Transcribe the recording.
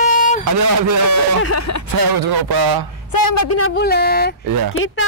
안녕하세요. Saya Ujung Opa. Saya Mbak Tina Bule. Iya. Kita